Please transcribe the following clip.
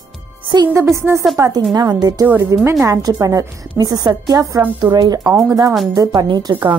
So இந்த பிஸ்னஸை பார்த்தீங்கன்னா வந்துட்டு ஒரு women entrepreneur Mrs Sathya from Thuraiyur அவங்க தான் வந்து பண்ணிட்டு இருக்காங்க.